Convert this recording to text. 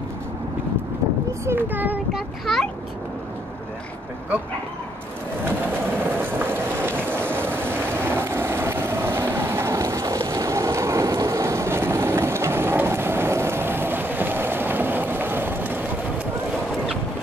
Got heart. Go.